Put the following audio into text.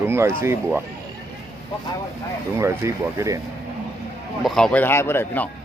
สูง104บวก สูง104บวกอยู่เด่น บ่เข้าไปท้ายบ่ได้พี่น้อง